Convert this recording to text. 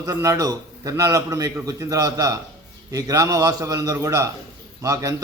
నాడు తిరునాళ్ళప్పుడు మేము ఇక్కడికి వచ్చిన తర్వాత ఈ గ్రామ వాస్తవ్యులందరూ కూడా మాకెంతో.